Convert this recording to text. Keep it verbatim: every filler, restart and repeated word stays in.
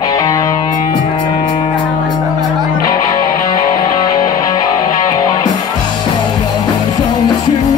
There's only two.